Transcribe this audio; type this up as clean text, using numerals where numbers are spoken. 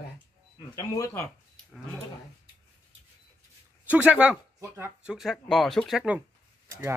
Ừ, chấm muối thôi. Xuất sắc phải không? Xuất sắc. Xuất sắc, bò xuất sắc luôn.